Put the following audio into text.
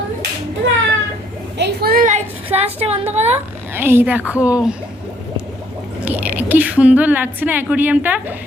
এই ফোনের লাইট ফ্ল্যাশটা বন্ধ করো। এই দেখো কি সুন্দর লাগছে না অ্যাকোরিয়ামটা।